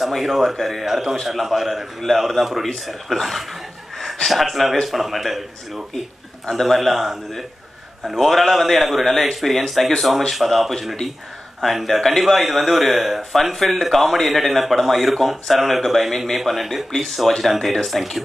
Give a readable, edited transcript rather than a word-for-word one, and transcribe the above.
செம்ம ஹீரோவாக இருக்காரு, அடுத்தவங்க ஷார்ட்லாம் பார்க்குறாரு. இல்லை, அவர் தான் ப்ரொடியூசர், அவர் தான் ஷார்ட்ஸ்லாம் வேஸ்ட் பண்ண மாட்டார். சரி ஓகே, அந்த மாதிரிலாம் இருந்தது. அண்ட் ஓவராலாக வந்து எனக்கு ஒரு நல்ல experience. Thank you so much for the opportunity. And கண்டிப்பாக இது வந்து ஒரு fun field comedy entertainer படமாக இருக்கும். சரவணருக்கு பயமேன் May 12. Please watch it on theatres. Thank you.